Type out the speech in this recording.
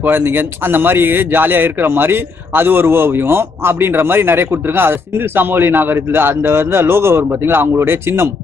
குழந்தைங்க அந்த மாதிரி ஜாலியாக இருக்கிற மாதிரி அது ஒரு ஓவியம் அப்படின்ற மாதிரி நிறைய கொடுத்துருக்காங்க. அது சிந்து சமவெளி நாகரிகத்தில் அந்த வந்து லோகோ வரும் பார்த்தீங்களா, அவங்களுடைய சின்னம்.